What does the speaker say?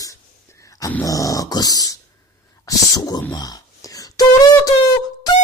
Amogus, Asuguma.